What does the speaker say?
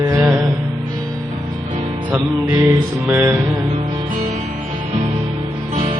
ทำดีเสมอ